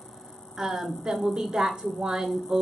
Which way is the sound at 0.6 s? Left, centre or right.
Centre.